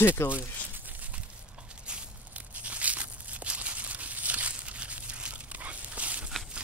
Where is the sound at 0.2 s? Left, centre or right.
Left.